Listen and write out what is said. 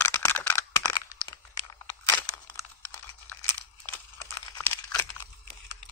(no speech)